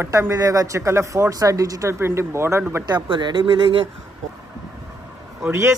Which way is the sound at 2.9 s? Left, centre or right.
Right.